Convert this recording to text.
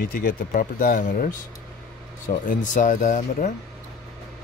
Need to get the proper diameters. So inside diameter.